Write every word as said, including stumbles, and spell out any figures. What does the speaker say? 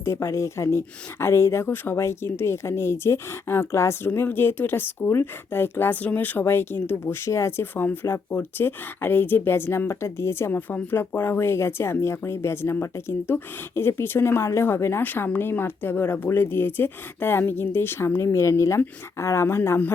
হতে পারে এখানে। আর এই দেখো সবাই কিন্তু এখানে এই যে ক্লাসরুমে, যেহেতু এটা স্কুল তাই ক্লাসরুমে সবাই কিন্তু বসে আছে, form fill up করছে। আর এই যে ব্যাচ নাম্বারটা দিয়েছে, আমার form fill up করা হয়ে গেছে। আমি এখন এই ব্যাচ নাম্বারটা কিন্তু এই যে পিছনে মারলে হবে না, সামনেই মারতে হবে ওরা বলে দিয়েছে, তাই আমি কিন্তু এই সামনে মেরে নিলাম। আর আমার নাম্বার।